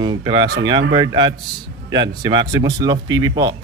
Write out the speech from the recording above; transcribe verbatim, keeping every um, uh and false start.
Pirasong Young Bird at yan, si Maximus Loft T V po.